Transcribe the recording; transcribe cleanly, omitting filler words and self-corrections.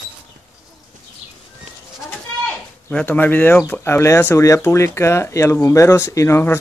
Voy a tomar video, hablé a seguridad pública y a los bomberos y no.